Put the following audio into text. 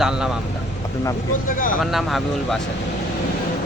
জানলাম আমরা। আপনার নাম কি? আমার নাম হাবিবুল বাসার।